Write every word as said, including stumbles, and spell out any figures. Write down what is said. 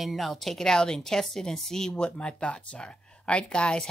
And I'll take it out and test it and see what my thoughts are. All right, guys.